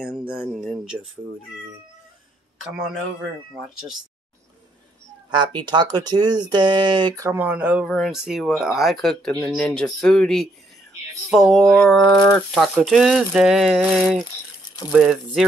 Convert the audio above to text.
And the Ninja Foodi. Come on over, watch this. Happy Taco Tuesday. Come on over and see what I cooked in the Ninja Foodi for Taco Tuesday with